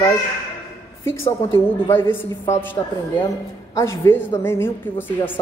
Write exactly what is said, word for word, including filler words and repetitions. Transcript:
Vai fixar o conteúdo, vai ver se de fato está aprendendo. Às vezes também, mesmo que você já